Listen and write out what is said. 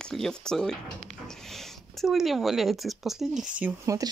Лев целый. Целый лев валяется из последних сил. Смотри.